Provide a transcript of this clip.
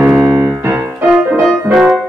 (no speech)